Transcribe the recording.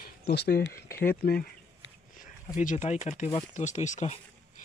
दोस्तों ये खेत में अभी जुताई करते वक्त दोस्तों इसका।